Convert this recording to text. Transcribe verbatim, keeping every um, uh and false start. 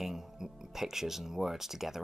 Pictures and words together.